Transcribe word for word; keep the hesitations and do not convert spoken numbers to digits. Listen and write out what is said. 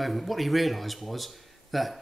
What he realised was that.